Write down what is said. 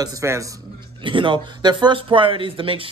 Fans, you know, their first priority is to make sure.